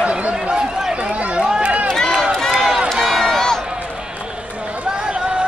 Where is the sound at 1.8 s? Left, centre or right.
Centre.